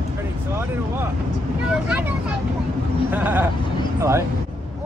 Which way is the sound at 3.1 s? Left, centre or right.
Centre.